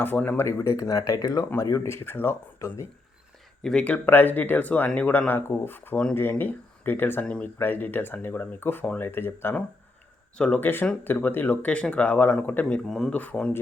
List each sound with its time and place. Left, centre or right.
0.0 s speech: left
0.6 s speech: left
3.6 s speech: centre
3.8 s speech: left
10.3 s speech: centre
10.6 s speech: left